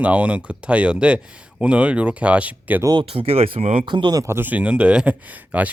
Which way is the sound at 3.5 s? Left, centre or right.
Right.